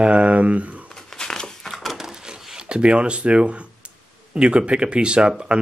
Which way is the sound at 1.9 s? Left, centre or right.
Centre.